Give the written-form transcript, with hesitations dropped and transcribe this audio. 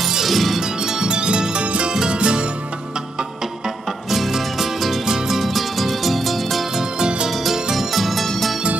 (no speech)